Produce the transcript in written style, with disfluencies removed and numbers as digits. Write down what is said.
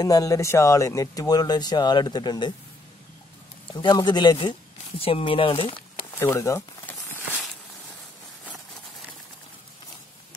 നല്ലൊരു shawl, net പോലുള്ള ഒരു ഷാൾ എടുത്തിട്ടുണ്ട്. എന്നിട്ട് നമുക്ക് ഇതിലേക്ക് ചെമ്മീൻ അങ്ങോട്ട് ഇട്ട് കൊടുക്കാം.